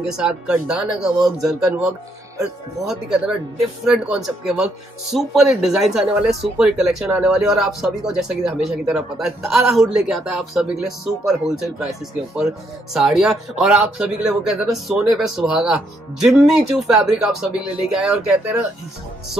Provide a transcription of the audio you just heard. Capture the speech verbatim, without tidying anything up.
के साथ कटदाना का work, zircon work और बहुत ही कहते हैं ना डिफरेंट कॉन्सेप्ट के work, super hit design आने वाले, super hit collection आने वाली। और आप सभी को जैसा कि हमेशा की तरह पता है, तारा हुड लेके आता है आप सभी के लिए super wholesale prices के ऊपर साड़ियां। और आप सभी के लिए वो कहते हैं ना सोने पे सुहागा, Jimmy Choo fabric आप सभी के लिए लेके आए। और कहते हैं ना।